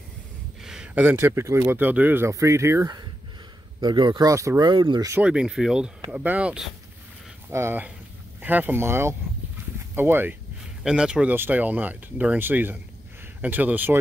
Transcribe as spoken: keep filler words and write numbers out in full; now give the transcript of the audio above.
And then typically what they'll do is they'll feed here. They'll go across the road, and there's soybean field about uh, half a mile away. And that's where they'll stay all night during season until the soybeans.